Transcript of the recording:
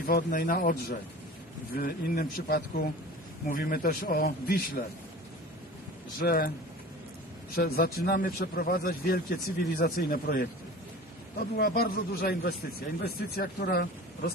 Wodnej na Odrze. W innym przypadku mówimy też o Wiśle, że zaczynamy przeprowadzać wielkie cywilizacyjne projekty. To była bardzo duża inwestycja. Inwestycja, która